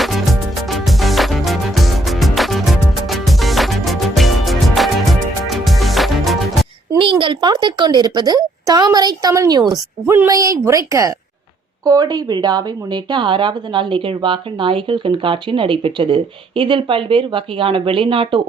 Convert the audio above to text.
நீங்கள் பார்த்துக் கொண்டிருப்பது தாமரை தமிழ் நியூஸ். உண்மையை உரைக்க. கோடை விழாவை முன்னிட்டு ஆறாவது நாள் நிகழ்வாக நாய்கள் கண்காட்சி நடைபெற்றது. இதில் பல்வேறு வகையான வெளிநாட்டு.